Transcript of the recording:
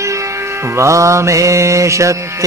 वामे शक्ति।